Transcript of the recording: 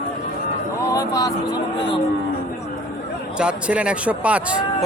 চাচ্ছিলেন 105।